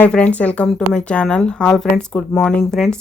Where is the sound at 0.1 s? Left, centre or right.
Left.